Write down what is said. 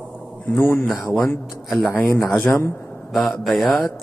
نون نهاوند، العين عجم، باء بيات.